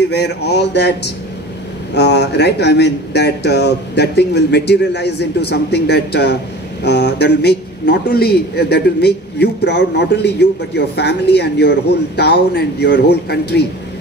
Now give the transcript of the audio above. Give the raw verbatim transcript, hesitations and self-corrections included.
Where all that, uh, right, I mean, that, uh, that thing will materialize into something that, uh, uh, that will make not only, uh, that will make you proud, not only you, but your family and your whole town and your whole country.